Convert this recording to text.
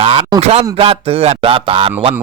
การสั่นสะเทือนสะท้านหวั่น